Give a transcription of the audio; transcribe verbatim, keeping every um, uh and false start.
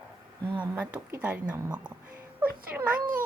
응, 엄마 토끼 다리는 안 먹어. 어이, 실망해.